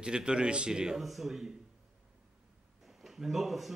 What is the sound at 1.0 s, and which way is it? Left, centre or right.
Speech, centre.